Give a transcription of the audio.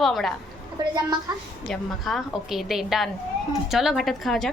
আমরা। তারপরে জাম্মা খা। জাম্মা খা, ওকে দে, ডান। চলো ভাটাত খাওয়া যাক।